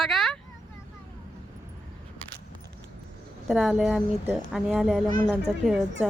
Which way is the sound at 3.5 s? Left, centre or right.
Centre.